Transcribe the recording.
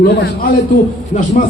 Ale tu nasz